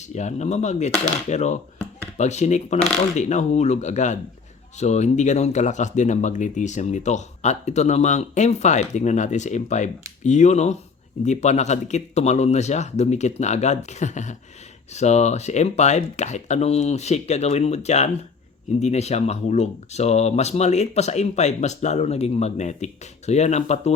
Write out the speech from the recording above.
Yan, namamagnet siya. Pero pag shinik mo ng konti, nahulog agad. So, hindi ganoon kalakas din ang magnetism nito. At ito namang M5, tingnan natin sa M5. Yun, oh, hindi pa nakadikit, tumalon na siya, dumikit na agad. So, si M5, kahit anong shake gagawin mo dyan, hindi na siya mahulog. So, mas maliit pa sa M5, mas lalo naging magnetic. So, yan ang patuloy.